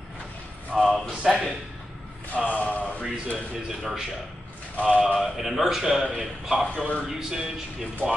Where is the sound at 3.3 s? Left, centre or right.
Centre.